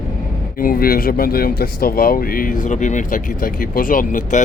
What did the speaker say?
I mówiłem, że będę ją testował i zrobimy taki porządny test.